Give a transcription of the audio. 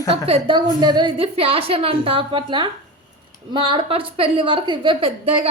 పెద్దగా ఉండేదో, ఇది ఫ్యాషన్ అంట అప్పట్లో. మా ఆడపడుచు పెళ్లి వరకు ఇవే పెద్దగా.